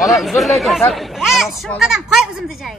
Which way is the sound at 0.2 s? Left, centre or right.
Centre.